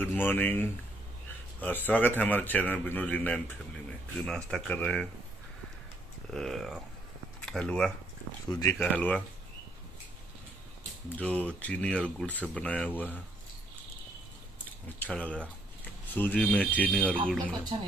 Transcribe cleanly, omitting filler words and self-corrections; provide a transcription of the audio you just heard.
Good morning और स्वागत है हमारे channel Vinod India family में। नाश्ता कर रहे हैं हलवा, सूजी का हलवा जो चीनी और गुड़ से बनाया हुआ है। अच्छा लगा, सूजी में चीनी और गुड़ में।